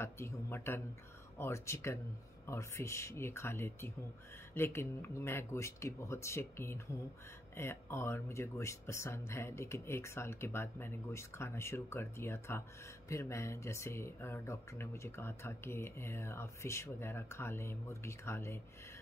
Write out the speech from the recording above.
खाती हूँ, मटन और चिकन और फ़िश ये खा लेती हूँ। लेकिन मैं गोश्त की बहुत शौकीन हूँ और मुझे गोश्त पसंद है। लेकिन एक साल के बाद मैंने गोश्त खाना शुरू कर दिया था। फिर मैं जैसे डॉक्टर ने मुझे कहा था कि आप फ़िश वगैरह खा लें, मुर्गी खा लें।